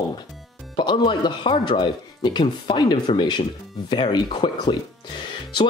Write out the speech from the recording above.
But unlike the hard drive, it can find information very quickly. So